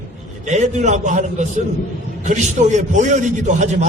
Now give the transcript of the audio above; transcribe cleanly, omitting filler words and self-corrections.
레드라고 하는 것은 그리스도의 보혈이기도 하지만.